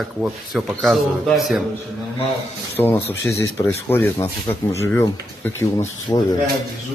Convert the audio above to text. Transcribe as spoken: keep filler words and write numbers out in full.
Вот, все показывают всем, что у нас вообще здесь происходит, нахуй, как мы живем, какие у нас условия.